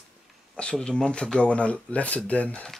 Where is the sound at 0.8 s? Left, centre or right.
Left.